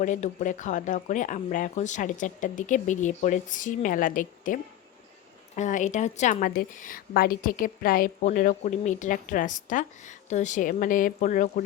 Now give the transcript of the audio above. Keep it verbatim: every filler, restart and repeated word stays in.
করে দুপুরে খাওয়া দাওয়া করে আমরা এখন সাড়ে চারটার দিকে বেরিয়ে পড়েছি মেলা দেখতে। এটা হচ্ছে আমাদের বাড়ি থেকে প্রায় পনেরো কুড়ি মিনিটের একটা রাস্তা। তো সে মানে পনেরো কুড়ি।